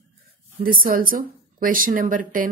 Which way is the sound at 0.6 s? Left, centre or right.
Right.